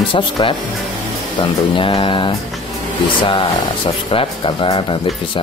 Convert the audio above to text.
Subscribe, tentunya bisa subscribe karena nanti bisa.